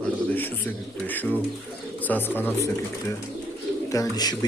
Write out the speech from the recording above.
Arkadaş şu söküktü, şu saz kanat söküktü. Bir tane dişi.